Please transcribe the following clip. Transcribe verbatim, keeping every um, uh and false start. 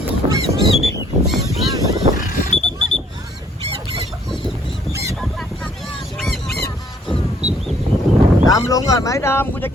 ดำลงก่อนไหมดำกูจะ